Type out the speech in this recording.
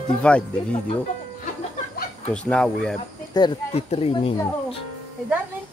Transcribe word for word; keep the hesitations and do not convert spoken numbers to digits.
Divide the video because now we have thirty-three minutes. Hey, darling.